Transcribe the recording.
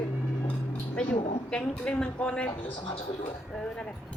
ไปอยู่แก๊งเล่นมังกรเลย มีเรื่องสำคัญจะคุยด้วย เออนั่นแหละ